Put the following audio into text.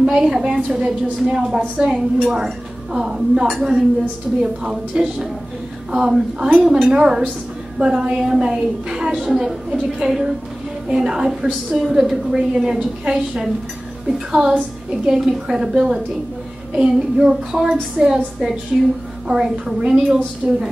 May have answered it just now by saying you are not running this to be a politician. I am a nurse, but I am a passionate educator, and I pursued a degree in education because it gave me credibility. And your card says that you are a perennial student.